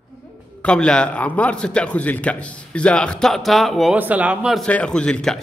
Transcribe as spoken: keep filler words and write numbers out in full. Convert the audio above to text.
قبل عمار ستأخذ الكأس، إذا أخطأت ووصل عمار سيأخذ الكأس.